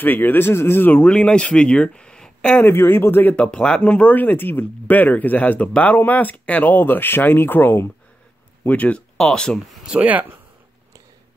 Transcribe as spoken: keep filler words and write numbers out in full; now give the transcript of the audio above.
Figure. This is this is a really nice figure. And if you're able to get the platinum version, it's even better because it has the battle mask and all the shiny chrome, which is awesome. So yeah.